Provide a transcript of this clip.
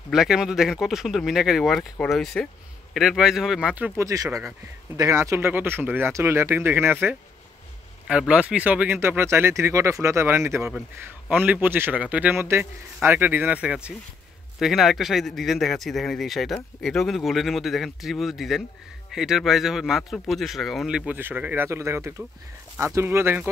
ব্ল্যাকের মধ্যে দেখেন কত সুন্দর মিনাকারি ওয়ার্ক করা হয়েছে। এটার প্রাইস হবে মাত্র 2500 টাকা। দেখেন আঁচলটা কত সুন্দর, এই আঁচলের লেয়ারটা কিন্তু এখানে আছে। আর ব্লাউজ পিস হবে কিন্তু আপনারা চাইলে 3/4 ফুলাতা বানিয়ে নিতে পারবেন, অনলি 2500 টাকা। তো এটার মধ্যে আরেকটা ডিজাইন আছে দেখাচ্ছি। তো এখানে আরেকটা শাড়ি ডিজাইন দেখাচ্ছি, দেখেন এই শাড়িটা, এটাও কিন্তু গোল্ডেনের মধ্যে দেখেন ত্রিভুজ ডিজাইন। এটার প্রাইস হবে মাত্র 2500 টাকা, অনলি 2500 টাকা। এর আঁচলটা দেখাতো একটু, আঁচলগুলো দেখেন।